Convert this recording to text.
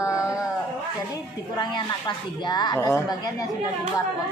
Jadi dikurangi anak kelas 3, ada sebagian yang sudah di luar kota.